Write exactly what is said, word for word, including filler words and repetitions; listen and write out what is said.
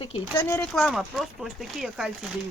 Такий. Це не реклама, просто ось такий я кальцій даю.